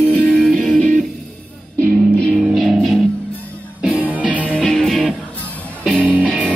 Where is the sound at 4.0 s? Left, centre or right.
Right.